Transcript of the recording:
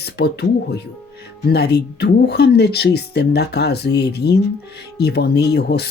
З потугою, навіть духам нечистим наказує він, і вони його.